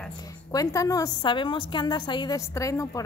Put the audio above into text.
Cuéntanos, sabemos que andas ahí de estreno por